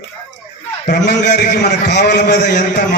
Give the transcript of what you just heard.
బ్రహ్మం గారికి మన కావలి మీద ఎంత.